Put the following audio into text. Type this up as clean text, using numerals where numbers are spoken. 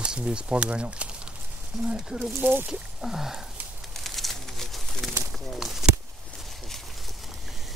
Себе испоганил на этой рыбалке.